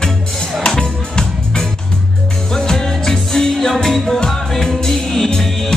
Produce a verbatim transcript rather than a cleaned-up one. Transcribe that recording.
But can't you see your people are in need?